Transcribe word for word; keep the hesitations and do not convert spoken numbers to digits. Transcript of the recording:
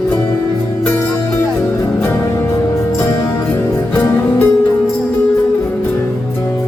(no speech)